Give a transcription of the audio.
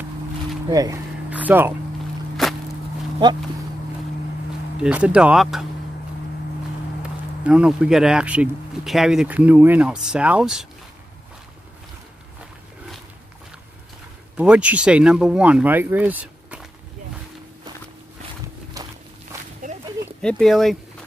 Okay, so, oh, there's the dock. I don't know if we got to actually carry the canoe in ourselves. But what'd she say, number one, right, Riz? Yeah. Hey, Billy.